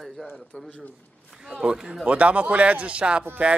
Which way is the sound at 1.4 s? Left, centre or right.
Centre.